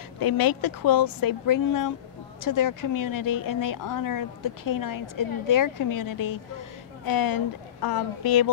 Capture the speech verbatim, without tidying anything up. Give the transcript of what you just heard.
They make the quilts, they bring them to their community, and they honor the canines in their community and um, be able.